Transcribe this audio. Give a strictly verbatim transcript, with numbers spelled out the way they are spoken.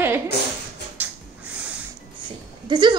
See, this is.